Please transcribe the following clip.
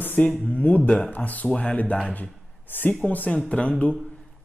Você muda a sua realidade, se concentrando.